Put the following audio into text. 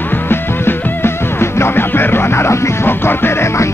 No me aferro a nada fijo, corte de.